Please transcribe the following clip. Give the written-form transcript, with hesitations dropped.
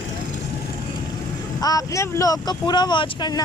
आपने व्लॉग को पूरा वॉच करना।